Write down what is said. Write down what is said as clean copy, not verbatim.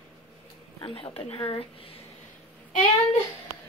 I'm helping her. And